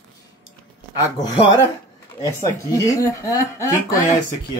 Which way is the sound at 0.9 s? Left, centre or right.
Centre.